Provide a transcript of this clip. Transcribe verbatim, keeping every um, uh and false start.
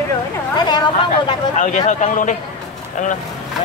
Đây nè, một con vừa gạch vừa. Ừ vậy thôi cân luôn đi. Cân luôn.